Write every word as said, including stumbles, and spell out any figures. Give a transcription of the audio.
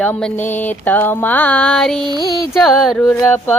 અમને તમારી જરૂર.